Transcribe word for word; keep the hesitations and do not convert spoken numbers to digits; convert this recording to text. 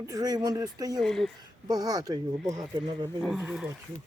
Що йому не стає, воно багато його, багато треба було зривати.